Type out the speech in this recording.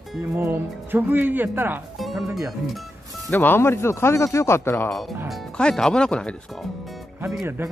もう直撃やったらその時休み。でもあんまりちょっと風が強かったら、かえって危なくないですか？風が。